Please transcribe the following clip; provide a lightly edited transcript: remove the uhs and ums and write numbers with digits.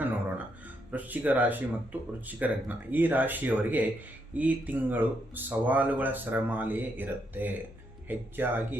ನೋಡೋಣ. ವೃಶ್ಚಿಕ ರಾಶಿ ಮತ್ತು ವೃಶ್ಚಿಕ ಲಗ್ನ. ಈ ರಾಶಿಯವರಿಗೆ ಈ ತಿಂಗಳು ಸವಾಲುಗಳ ಸರಮಾಲೆಯೇ ಇರುತ್ತೆ. ಹೆಚ್ಚಾಗಿ.